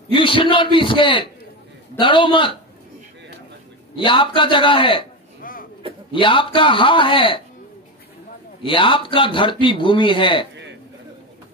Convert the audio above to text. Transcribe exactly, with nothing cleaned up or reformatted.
You should not be scared. डरो मत। ये आपका जगह है, ये आपका हा है, ये आपका धरती भूमि है।